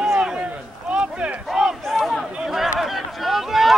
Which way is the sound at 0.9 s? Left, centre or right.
Centre.